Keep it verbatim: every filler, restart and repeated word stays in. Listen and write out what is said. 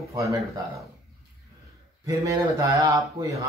Format बता रहा हूँ। फिर मैंने बताया आपको यहाँ।